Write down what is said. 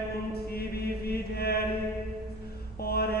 Tibi videris.